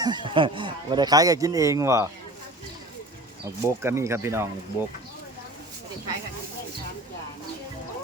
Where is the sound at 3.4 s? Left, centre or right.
Centre.